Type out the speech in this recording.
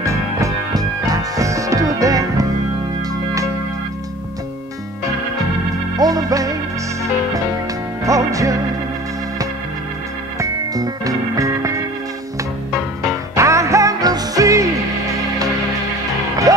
I stood there on the banks of Jordan. I had to see.